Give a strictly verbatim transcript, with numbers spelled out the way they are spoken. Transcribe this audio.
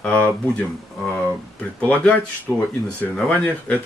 Будем предполагать, что и на соревнованиях это.